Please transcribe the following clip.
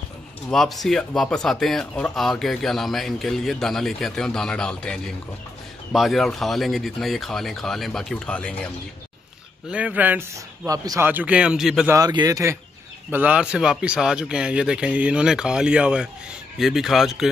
वापस आते हैं और आके क्या नाम है इनके लिए दाना लेके आते हैं और दाना डालते हैं जी इनको। बाजरा उठा लेंगे, जितना ये खा लें खा लें, बाकी उठा लेंगे हम जी। ले फ्रेंड्स, वापस आ चुके हैं हम जी। बाज़ार गए थे, बाज़ार से वापस आ चुके हैं। ये देखें, इन्होंने खा लिया हुआ है, ये भी खा चुके।